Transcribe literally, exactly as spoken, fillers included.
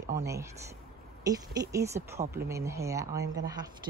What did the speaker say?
On it. If it is a problem in here, I am gonna have to